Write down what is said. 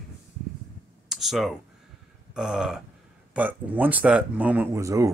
So, but once that moment was over,